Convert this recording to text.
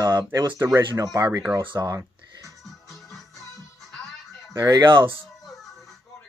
It was the original Barbie Girl song. There he goes.